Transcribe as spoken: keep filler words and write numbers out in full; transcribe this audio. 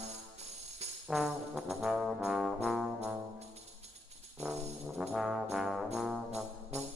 (no speech)